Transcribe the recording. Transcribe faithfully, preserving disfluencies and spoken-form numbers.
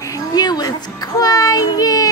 You was quiet.